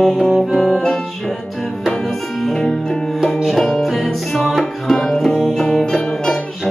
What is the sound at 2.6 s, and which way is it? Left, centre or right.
Music, centre.